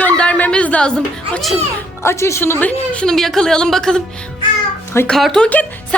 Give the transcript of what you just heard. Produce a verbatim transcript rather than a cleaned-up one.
Göndermemiz lazım. Açın, açın şunu bir, şunu bir yakalayalım bakalım. Ay Karton Cat sen.